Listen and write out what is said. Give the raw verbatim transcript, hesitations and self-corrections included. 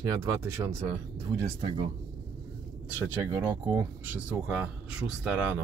Dwa tysiące dwudziestego trzeciego roku, Przysucha, szósta rano.